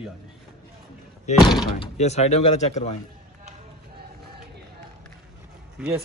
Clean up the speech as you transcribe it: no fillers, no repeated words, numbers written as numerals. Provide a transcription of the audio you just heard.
ये दिखाएं, ये साइडें वगैरह चेक करवाएं। ये।